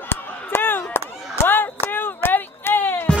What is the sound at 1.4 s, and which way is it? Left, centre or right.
Music, left.